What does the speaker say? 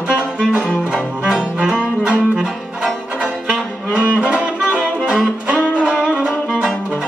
(no speech)